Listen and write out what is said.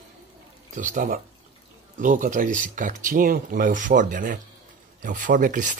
Eu estava louco atrás desse cactinho, uma eufórbia, né? Eufórbia